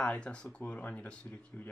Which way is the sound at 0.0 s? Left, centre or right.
Centre.